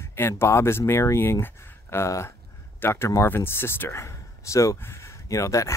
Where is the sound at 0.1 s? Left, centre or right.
Left.